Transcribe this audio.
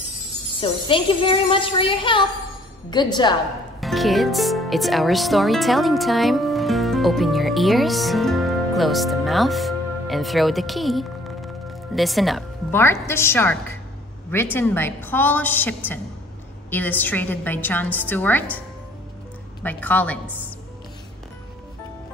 So thank you very much for your help. Good job. Kids, it's our storytelling time. Open your ears, close the mouth, and throw the key. Listen up. Bart the Shark, written by Paul Shipton, illustrated by John Stewart, by Collins.